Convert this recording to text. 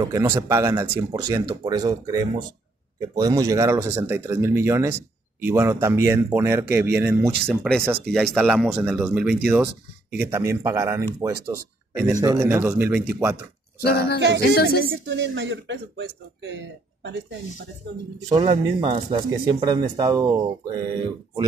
Que no se pagan al 100%. Por eso creemos que podemos llegar a los 63 mil millones. Y bueno, también poner que vienen muchas empresas que ya instalamos en el 2022 y que también pagarán impuestos en el 2024. O sea, ¿Qué entonces tiene el mayor presupuesto que para este año, para este 2024? Son las mismas, las que siempre han estado.